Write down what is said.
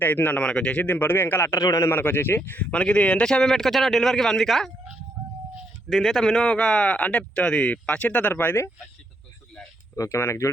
అవుతుందంట మనకు వచ్చేసి. దీని పొడుగు ఇంకా అట్టర్ చూడండి మనకు వచ్చేసి. మనకి ఇది ఎంత సమయం పెట్టుకొచ్చా డెలివరీకి? 1 వీకా? దీని అయితే మినిమం ఒక అంటే అది పసిత్త తరపా ఇది. ఓకే, మనకి చూడండి.